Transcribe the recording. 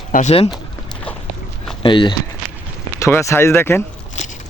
আসেন, এই যে থোকা সাইজ দেখেন।